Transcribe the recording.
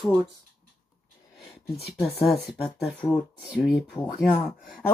Faute. Ne dis pas ça, c'est pas de ta faute, tu es pour rien. Ah.